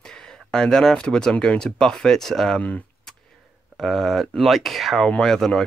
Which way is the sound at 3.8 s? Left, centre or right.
Centre.